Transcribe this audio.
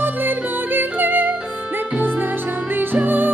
Modlitba Nepoznášal by.